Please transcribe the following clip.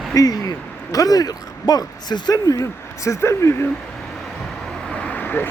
İyi iyi. Kardeş bak seslenmiyorum. Seslenmiyorum.